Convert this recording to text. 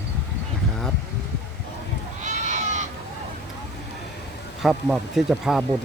นะครับ ครับมาที่จะพาบุตร